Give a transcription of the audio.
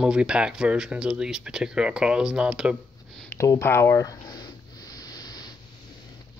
Movie pack versions of these particular cars, not the dual power.